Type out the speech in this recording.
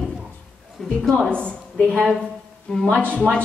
Because they have much, much